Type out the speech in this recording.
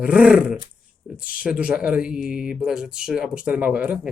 Trzy duże R i bodajże trzy albo cztery małe R.